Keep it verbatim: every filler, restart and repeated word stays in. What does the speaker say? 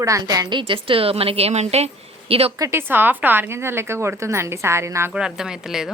కూడా అంతే అండి. జస్ట్ మనకి ఏమంటే ఇది ఒక్కటి సాఫ్ట్ ఆర్గెన్జా లెక్క కొడుతుందండి శారీ, నాకు కూడా అర్థమవుతలేదు.